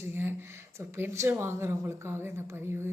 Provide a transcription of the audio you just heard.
So pension வாங்குறவங்களுக்காக இந்த பதிவு.